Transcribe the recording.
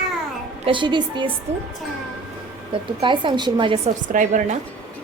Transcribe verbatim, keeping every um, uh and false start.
कशी दिसतीयस तू? तर तू काय सांगशील माझ्या सबस्क्रायबरना?